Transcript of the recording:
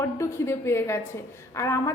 বড্ড খিদে পেয়ে গেছে। আর আমার।